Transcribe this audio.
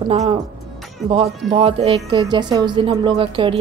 अपना बहुत बहुत एक जैसे उस दिन हम लोग।